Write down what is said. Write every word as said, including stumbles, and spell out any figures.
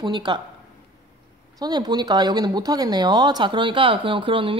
보니까 선생님 보니까 여기는 못 하겠네요. 자, 그러니까 그냥 그런 의미.